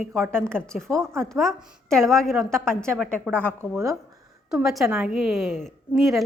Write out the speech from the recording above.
Cotton ಕರ್ಚಿಫು ಅಥವಾ ತೆಳುವಾಗಿರೋಂಥ ಪಂಚೆ ಬಟ್ಟೆ ಕೂಡ ಹಾಕ್ಕೋಬೋದು. ತುಂಬ ಚೆನ್ನಾಗಿ ನೀರೆಲ್ಲ.